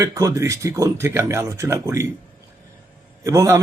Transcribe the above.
দৃষ্টিকোণ থেকে আমি আলোচনা করি এবং আমি।